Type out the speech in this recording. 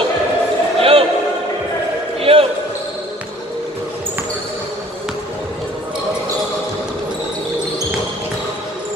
Yo. Yo.